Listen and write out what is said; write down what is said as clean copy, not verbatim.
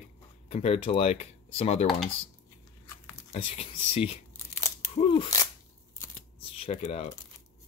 Compared to like some other ones. As you can see, whew, let's check it out.